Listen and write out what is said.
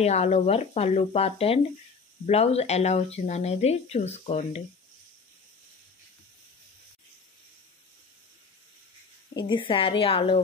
All over పళ్ళు part and blouse ఎలా వచ్చింది అనేది చూసుకోండి. ఇది శారీ ఆల్.